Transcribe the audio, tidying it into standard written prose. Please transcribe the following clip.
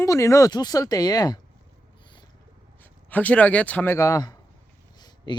충분히 넣어 줬을 때에 확실하게 참외가.